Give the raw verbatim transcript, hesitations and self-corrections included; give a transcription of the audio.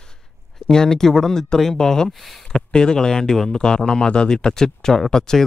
ഞാൻ എനിക്ക് ഇവിടെ നിന്ന് ഇത്രയും ഭാഗം കട്ട് ചെയ്ത് കളയേണ്ടി വന്നു. കാരണം അതത് ടച്ച് ടച്ച് ചെയ്ത്.